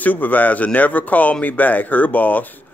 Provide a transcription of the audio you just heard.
Supervisor never called me back, her boss.